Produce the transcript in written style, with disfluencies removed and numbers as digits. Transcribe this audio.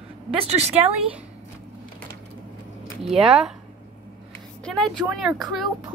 Mr. Skelly? Yeah? Can I join your crew,